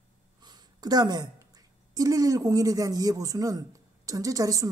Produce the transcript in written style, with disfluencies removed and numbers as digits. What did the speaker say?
그 다음에 11101에 대한 2의 보수는 전체 자릿수.